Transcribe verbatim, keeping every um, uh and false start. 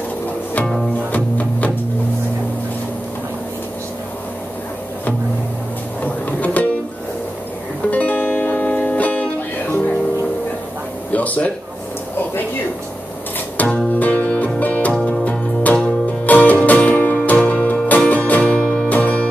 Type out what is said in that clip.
You all set? Oh, thank you.